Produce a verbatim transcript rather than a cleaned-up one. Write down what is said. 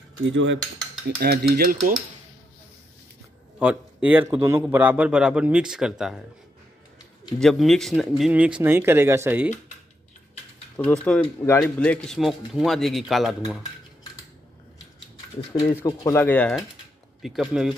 ये जो है डीजल को और एयर को दोनों को बराबर बराबर मिक्स करता है। जब मिक्स मिक्स नहीं करेगा सही तो दोस्तों गाड़ी ब्लैक स्मोक धुआं देगी, काला धुआं। इसके लिए इसको खोला गया है। पिकअप में भी।